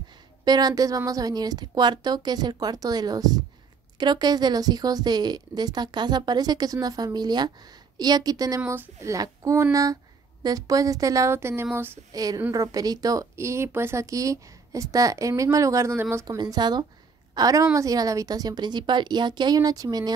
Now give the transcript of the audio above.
Pero antes vamos a venir a este cuarto, que es el cuarto de los... Creo que es de los hijos de esta casa. Parece que es una familia. Y aquí tenemos la cuna. Después de este lado tenemos un roperito. Y pues aquí está el mismo lugar donde hemos comenzado. Ahora vamos a ir a la habitación principal. Y aquí hay una chimenea.